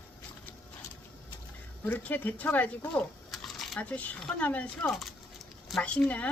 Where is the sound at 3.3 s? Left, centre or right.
Centre.